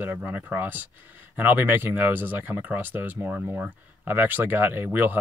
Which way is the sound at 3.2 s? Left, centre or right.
Centre.